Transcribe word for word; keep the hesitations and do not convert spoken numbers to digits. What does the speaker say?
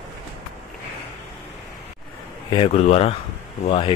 यह है गुरुद्वारा वाहे।